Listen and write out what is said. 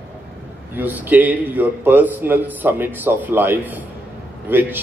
You scale your personal summits of life, which